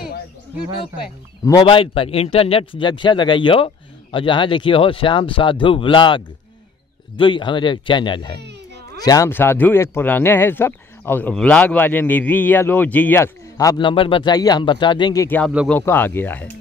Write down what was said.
YouTube पे, mobile पर internet जब से लगाई हो और जहाँ देखिए हो श्याम साधु व्लॉग, दो ही हमारे चैनल है। श्याम साधु एक पुराने हैं सब, और व्लॉग वाले में VLOGS। आप नंबर बताइए, हम बता देंगे कि आप लोगों को आ गया है।